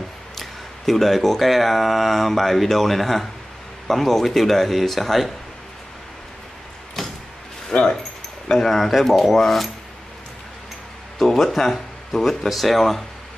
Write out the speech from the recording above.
Tiêu đề của cái bài video này nè ha. Bấm vô cái tiêu đề thì sẽ thấy. Rồi, đây là cái bộ tua vít ha, tua vít và cell nè.